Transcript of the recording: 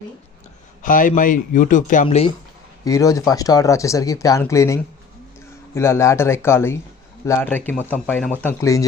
Hi my YouTube family, ఈరోజు first order వచ్చేసరికి fan cleaning. ఇలా లాడర్ ఎక్కాలి. లాడర్ ఎక్కి మొత్తం పైన మొత్తం క్లీన్.